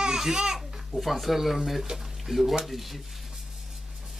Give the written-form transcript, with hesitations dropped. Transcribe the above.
D'Égypte offensèrent leur maître et le roi d'Égypte.